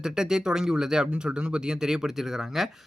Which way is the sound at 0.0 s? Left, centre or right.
Centre.